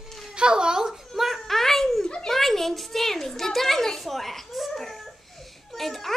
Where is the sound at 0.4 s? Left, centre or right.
Right.